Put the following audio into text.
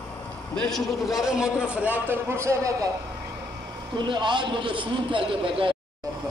मैं शुक्रगुजार हूँ मोहतरमा फरियाल तालपुर साहबा का, उन्होंने आज मुझे फ़ोन करके बताया।